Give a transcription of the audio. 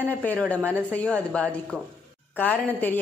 பேரோட மனசையும் அது பாதிக்கும். காரணம்